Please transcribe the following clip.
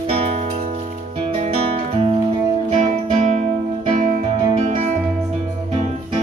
(no speech)